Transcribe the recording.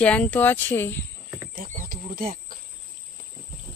জ্যান্ত আছে। দেখ কত বড়, দেখ।